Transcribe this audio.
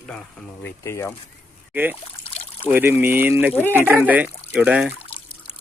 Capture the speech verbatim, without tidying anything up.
നമ്മൾ വെയിറ്റ് ചെയ്യാം. ഓക്കേ, ഒരു മീനിനെ കിട്ടിയിട്ടുണ്ട് ഇവിടെ.